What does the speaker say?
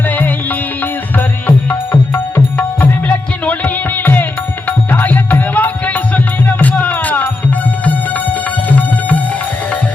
ஈஸ்வரி திருவிளக்கின் ஒளியினிலே தாய திருவாக்கை சொல்லிடம்மா.